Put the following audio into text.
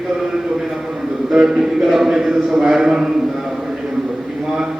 Domain आपण म्हणतो, तर टिपिकल आपल्या इथे जसं वायरमन आपण जे म्हणतो किंवा.